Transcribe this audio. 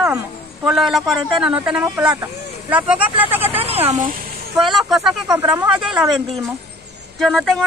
Por lo de la cuarentena no tenemos plata. La poca plata que teníamos fue las cosas que compramos allá y las vendimos. Yo no tengo.